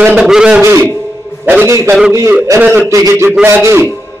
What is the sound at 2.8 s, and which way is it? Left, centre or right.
A man's voice, right.